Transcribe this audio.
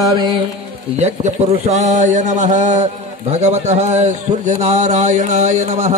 यज्ञपुरुषाय नमः। भगवतः सूर्यनारायणाय नमः।